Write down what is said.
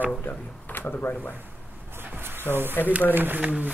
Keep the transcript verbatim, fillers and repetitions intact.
R O W, of the right of way. So everybody who